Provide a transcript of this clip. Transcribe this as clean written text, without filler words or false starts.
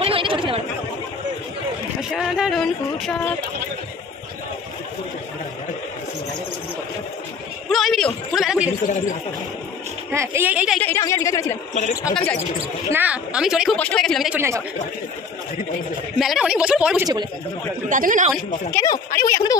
অনেক ছোট ছিলাম। অসাধারণ ফুড শপ। পুরো অল ভিডিও, পুরো মেলা ঘুরিয়ে। হ্যাঁ, এইটা এইটা এটা আমি আর বিজয় চড়েছিলাম। আমি জয় না, আমি চড়ে খুব কষ্ট হয়ে গেছিলাম, আমি তাই চড়ি নাই সব। মেলাটা অনেক বছর পর বসেছে বলে তার জন্য না। অনেক কেন? আরে ওই এখনো তো।